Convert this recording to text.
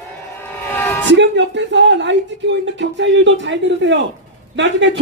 지금 옆에서 라인 지키고 있는 경찰들도 잘 들으세요. 나중에.